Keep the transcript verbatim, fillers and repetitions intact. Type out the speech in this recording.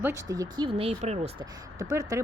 Бачите, які в неї прирости. Тепер треба.